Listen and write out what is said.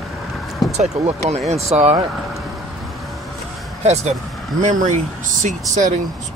Take a look on the inside. Has the memory seat settings.